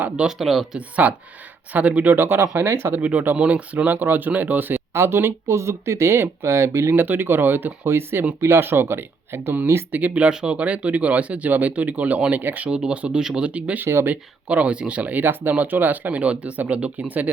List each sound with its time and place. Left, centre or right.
0.3 s speech: centre
0.8 s speech: right
2.0 s speech: right
2.6 s speech: right
2.9 s speech: right
4.9 s speech: right
5.5 s speech: right
6.4 s speech: right
6.9 s speech: right
7.9 s speech: right
9.9 s speech: right
12.7 s speech: centre
15.2 s speech: right